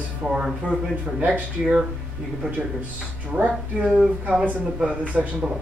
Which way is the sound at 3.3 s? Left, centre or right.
Right.